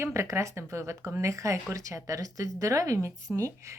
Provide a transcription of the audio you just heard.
Прекрасним виводком. Нехай курчата ростуть здорові, міцні.